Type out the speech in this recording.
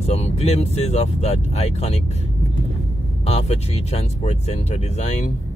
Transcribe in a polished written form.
Some glimpses of that iconic Half Way Tree Transport Center design.